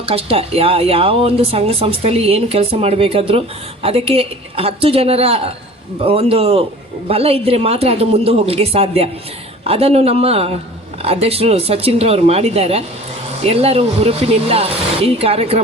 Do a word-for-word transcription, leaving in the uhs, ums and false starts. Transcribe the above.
ಕಷ್ಟ. ಯಾ ಯಾವ ಒಂದು ಸಂಘ ಸಂಸ್ಥೆಯಲ್ಲಿ ಏನು ಕೆಲಸ ಮಾಡಬೇಕಾದ್ರೂ ಅದಕ್ಕೆ ಹತ್ತು ಜನರ ಒಂದು ಬಲ ಇದ್ದರೆ ಮಾತ್ರ ಅದು ಮುಂದೆ ಹೋಗಲಿಕ್ಕೆ ಸಾಧ್ಯ. ಅದನ್ನು ನಮ್ಮ ಅಧ್ಯಕ್ಷರು ಸಚಿನ್ರವರು ಮಾಡಿದ್ದಾರೆ. ಎಲ್ಲರೂ ಹುರುಪಿನಿಂದ ಈ ಕಾರ್ಯಕ್ರಮ.